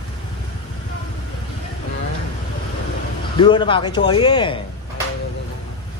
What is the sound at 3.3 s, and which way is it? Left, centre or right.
Speech, centre.